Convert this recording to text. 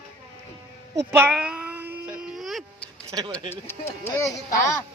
อุปา ใช่ไหม นี่สิตา